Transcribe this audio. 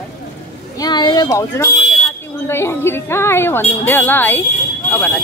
यहाँ आएर भाउजू र म चाहिँ राति हुँदा यहाँनिर कहाँ आयो भन्नु हुँदै होला है। तपाईँहरूलाई।